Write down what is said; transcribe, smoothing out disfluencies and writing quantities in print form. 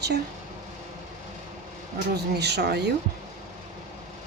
Розмішаю.